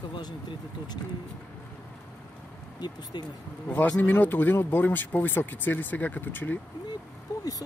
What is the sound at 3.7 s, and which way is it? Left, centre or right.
Speech, centre.